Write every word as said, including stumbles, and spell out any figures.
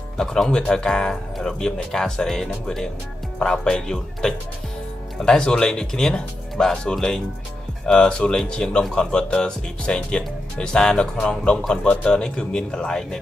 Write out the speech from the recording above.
នៅក្នុងវាត្រូវការរបៀបនៃការសេរីហ្នឹងវារៀងប្រើពេលយូរបន្តិចប៉ុន្តែស្រួលលេងដូចគ្នាណាបាទស្រួលលេងអឺស្រួលលេងជាងដុំ converter ស៊េរីផ្សេងទៀតដោយសារនៅក្នុងដុំ converter នេះគឺមានកន្លែងនៃ